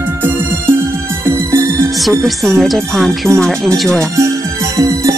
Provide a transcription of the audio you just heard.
Super singer Tapan Kumar and Joya.